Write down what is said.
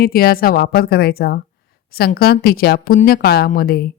तिळाचा वापर करायचा. संक्रांतीच्या पुण्यकाळामध्ये.